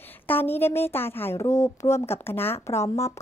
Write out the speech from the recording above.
การนี้ได้เมตตาถ่ายรูปร่วมกับคณะพร้อมมอบ